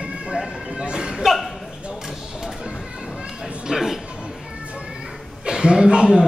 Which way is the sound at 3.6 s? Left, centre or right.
Centre.